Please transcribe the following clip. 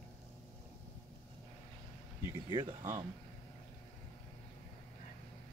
You can hear the hum.